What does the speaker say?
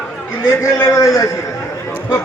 એ લેખે લેવા જાય છે.